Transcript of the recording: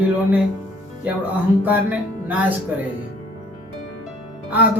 કે આપણા અહંકારને નાશ કરે છે. આ.